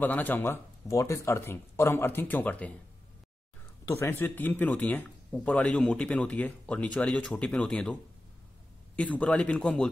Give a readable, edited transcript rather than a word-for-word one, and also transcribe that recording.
बताना चाहूंगा what is earthing और हम अर्थिंग क्यों करते हैं। तो फ्रेंड्स, ये तीन पिन होती हैं, ऊपर वाली जो मोटी पिन होती है और नीचे वाली जो छोटी पिन होती है दो। इस ऊपर वाली पिन को हम बोलते